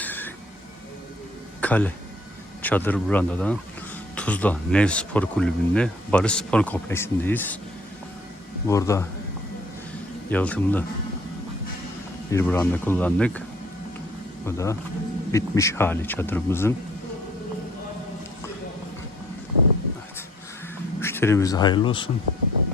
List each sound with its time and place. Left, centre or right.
0.0 s a sound: centre
1.6 s speech: centre
8.6 s speech: centre
10.2 s speech: centre
12.3 s speech: centre
14.4 s speech: centre
21.0 s speech: centre